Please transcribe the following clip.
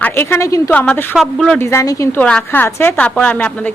আর এখানে কিন্তু আমাদের সবগুলো ডিজাইনই কিন্তু রাখা আছে। তারপর আমি আপনাদের